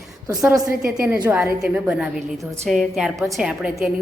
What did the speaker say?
તો સરસ રીતે તેને જો આ રીતે મેં બનાવી લીધો છે. ત્યાર પછી આપણે તેની